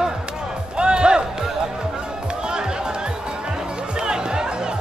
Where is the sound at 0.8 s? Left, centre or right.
Right.